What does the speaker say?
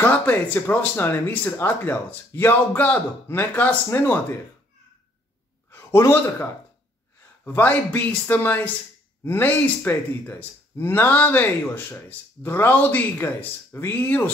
Kāpēc, ja profesionāļiem viss ir atļauts, jau gadu nekas nenotiek? Un otrkārt, vai bīstamais, neizpētītais, nāvējošais, draudīgais vīrus